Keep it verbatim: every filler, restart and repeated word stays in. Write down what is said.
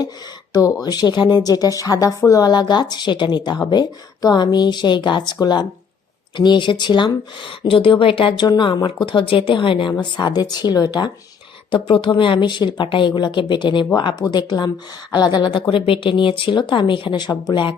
তো সেখানে যেটা সাদা ফুলওয়ালা গাছ সেটা নিতে হবে। তো আমি সেই গাছগুলা নিয়ে এসেছিলাম, যদিও বা এটার জন্য আমার কোথাও যেতে হয় না, আমার ছাদে ছিল এটা। তো প্রথমে আমি শিলপাটা এগুলোকে বেটে নেব। আপু দেখলাম আলাদা আলাদা করে বেটে নিয়েছিল, তো আমি এখানে সবগুলো এক।